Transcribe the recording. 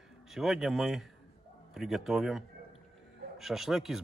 Сегодня мы приготовим шашлык из